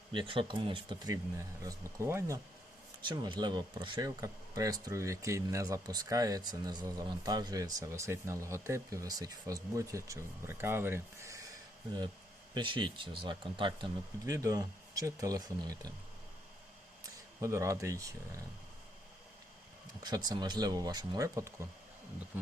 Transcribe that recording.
Якщо комусь потрібне розблокування, чи, можливо, прошивка пристрою, який не запускається, не завантажується, висить на логотипі, висить в фастбуті чи в рекавері, пишіть за контактами під відео чи телефонуйте. Буду радий, якщо це можливо у вашому випадку, допомогти.